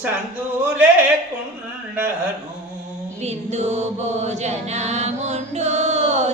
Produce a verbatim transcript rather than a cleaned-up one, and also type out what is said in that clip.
సందు లేకుండాను. విందు భోజనముండు.